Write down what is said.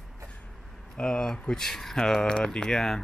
कुछ लिया है।